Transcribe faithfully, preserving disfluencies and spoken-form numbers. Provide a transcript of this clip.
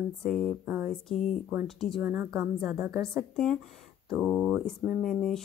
से इसकी क्वांटिटी जो है ना कम ज़्यादा कर सकते हैं। तो इसमें मैंने।